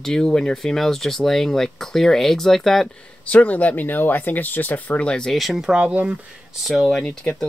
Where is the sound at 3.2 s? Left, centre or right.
Left.